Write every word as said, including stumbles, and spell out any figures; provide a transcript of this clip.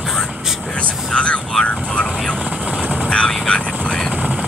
There's another water bottle yellow bullet. Now you got hit by it.